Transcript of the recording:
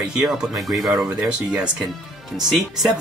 Right here, I'll put my graveyard over there so you guys can see. Step